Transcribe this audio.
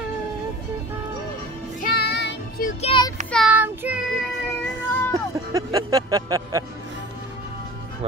Time to get some turtles.